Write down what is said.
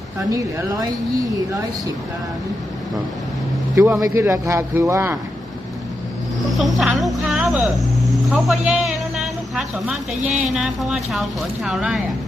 ตอนนี้เหลือ120 110แล้วนี่ ที่ว่าไม่ขึ้นราคาคือว่า สงสารลูกค้าเบอร์เขาก็แย่แล้วนะ ลูกค้าส่วนมากจะแย่นะ เพราะว่าชาวสวนชาวไร่อะ